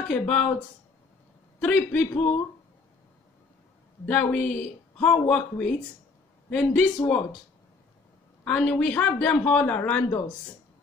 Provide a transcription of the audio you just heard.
About three people that we all work with in this world, and we have them all around us.